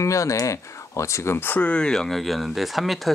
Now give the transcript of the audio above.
측면에 지금 풀 영역이었는데 3m.